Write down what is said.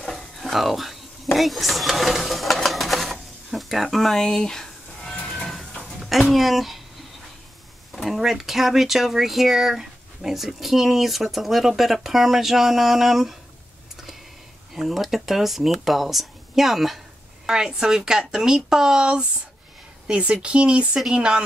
Oh, yikes. I've got my onion and red cabbage over here. My zucchinis with a little bit of Parmesan on them. And look at those meatballs. Yum. All right, so we've got the meatballs, the zucchini sitting on